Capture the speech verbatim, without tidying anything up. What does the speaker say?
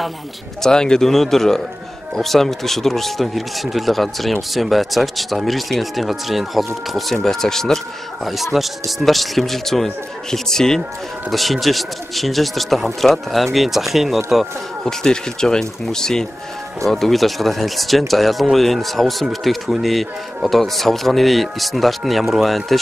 За, ингээд өнөөдөр Увс аймаг дахь шударга өрсөлдөөн хэрэглэхийн төлөө газрын улсын байцаагч, за мэргэжлийн хяналтын газрын холбогдох улсын байцаагч нар стандартчлал хэмжил зүйн хэлтсийн одоо шинжээч шинжээч нартай хамтраад аймгийн захын одоо худалдан эрхэлж байгаа энэ хүмүүсийн одоо үйл ажиллагаатай танилцж байна. За, ялангуяа энэ савласан бүтээгдэхүүний одоо савлгааны стандарт нь ямар байна, те.